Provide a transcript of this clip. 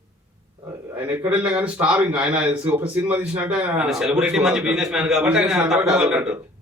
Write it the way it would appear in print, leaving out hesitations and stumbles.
ఆయన ఎక్కడ వెళ్ళినా కానీ స్టార్. ఇంకా ఆయన ఒక సినిమా తీసినట్టే ఆయన సెలబ్రిటీ, మంచి బిజినెస్ మ్యాన్ కాబట్టి ఆయన తట్టుకోగలడు.